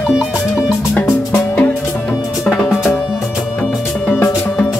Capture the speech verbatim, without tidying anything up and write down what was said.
(no speech)